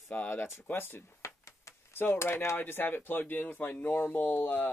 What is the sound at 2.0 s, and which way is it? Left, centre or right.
Speech, left.